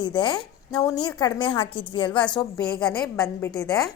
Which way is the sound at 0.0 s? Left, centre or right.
Centre.